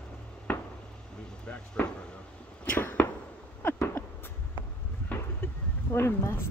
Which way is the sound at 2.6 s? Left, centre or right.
Centre.